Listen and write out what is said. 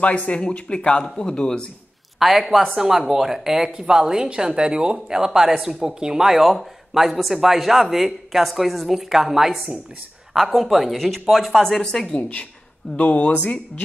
Vai ser multiplicado por 12. A equação agora é equivalente à anterior, ela parece um pouquinho maior, mas você vai já ver que as coisas vão ficar mais simples. Acompanhe, a gente pode fazer o seguinte, 12